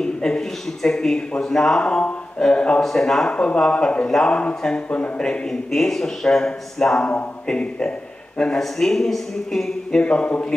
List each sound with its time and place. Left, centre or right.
0.0 s speech: centre
2.8 s speech: centre
8.5 s speech: centre
10.0 s speech: left